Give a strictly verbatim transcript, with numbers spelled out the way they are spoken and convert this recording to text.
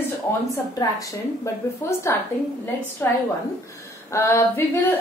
On subtraction, but before starting, let's try one. Uh, we will